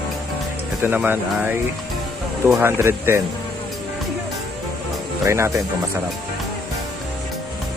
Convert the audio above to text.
Ito naman ay 210. Try natin kung masarap.